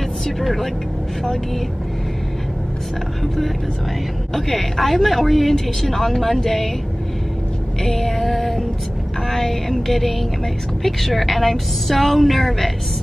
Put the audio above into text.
It's super like foggy, so hopefully that goes away. Okay, I have my orientation on Monday and I am getting my school picture and I'm so nervous.